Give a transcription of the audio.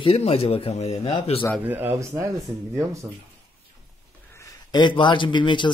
Çekelim mi acaba kameraya? Ne yapıyorsun abi? Abisi neredesin? Gidiyor musun? Evet Bahar'cığım, bilmeye çalış.